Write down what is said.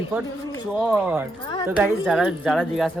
চর। তো গাইস, যারা যারা জিজ্ঞাসা।